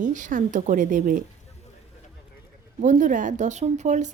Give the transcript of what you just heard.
শান্ত করে দেবে। বন্ধুরা, দশম ফলস।